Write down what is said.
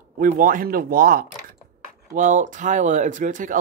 We want him to walk. Well, Tyla, it's going to take a